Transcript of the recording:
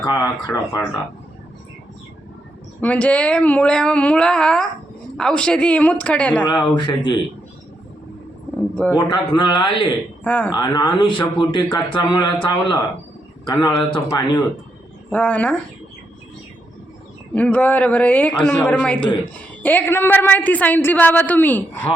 काळा खडा पडला. म्हणजे मुळा हा औषधी आहे मुतखड्याला. मुळा औषधी. पोटात नळ आले आणि अनुषापोटी कच्चा मुळा चावला, कनाळाचं पाणी होत. हा ना, बरं बरं, एक नंबर असं औषध माहिती आहे. एक नंबर माहिती सांगितली बाबा तुम्ही. हा.